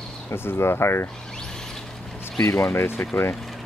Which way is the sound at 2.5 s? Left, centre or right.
Left.